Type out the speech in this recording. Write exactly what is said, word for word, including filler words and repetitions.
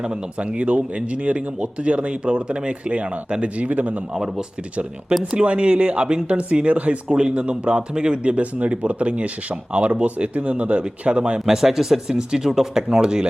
വേണമെന്നും സംഗീതവും എഞ്ചിനീയറിംഗും ഒത്തുചേർന്ന ഈ പ്രവർത്തന മേഖലയാണ് തന്റെ ജീവിതമെന്നും അവർ ബോസ് തിരിച്ചറിഞ്ഞു. പെൻസിൽവാനിയയിലെ അബിംഗ്ടൺ സീനിയർ ഹൈസ്കൂളിൽ നിന്നും പ്രാഥമിക വിദ്യാഭ്യാസം നേടി പുറത്തിറങ്ങിയ ശേഷം അവർ ബോസ് എത്തിനിന്നത് വിഖ്യാതമായ Massachusetts institute of ടെക്നോളജിയിലായിരുന്നു.